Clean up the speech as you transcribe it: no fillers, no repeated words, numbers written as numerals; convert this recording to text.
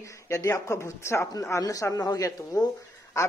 यदि आपका भूत से अपना आमना सामना हो गया तो वो।